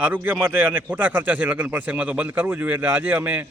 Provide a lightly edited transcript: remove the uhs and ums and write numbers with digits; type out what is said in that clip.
આરોગ્ય માટે અને ખોટા ખર્ચા છે લગ્ન પ્રસંગમાં તો બંધ કરવું જોઈએ. એટલે આજે અમે